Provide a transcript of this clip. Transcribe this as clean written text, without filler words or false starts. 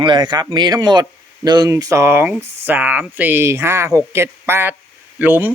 เลยครับ มีทั้งหมด 1 2 3 4 5 6 7 8 หลุม